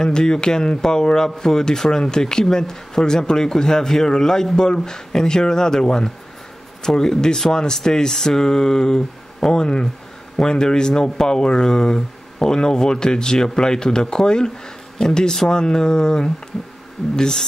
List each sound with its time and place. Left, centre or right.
0.0 s speech: centre
16.5 s insect: centre
17.1 s speech: centre